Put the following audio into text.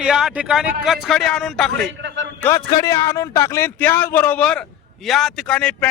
या ठिकाणी कचखडी आणून टाकली, कचखडी आणून टाकली. त्याचबरोबर या ठिकाणी.